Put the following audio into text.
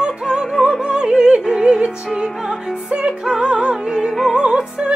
たの毎日が世界を。